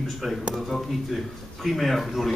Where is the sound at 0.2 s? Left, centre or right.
Centre.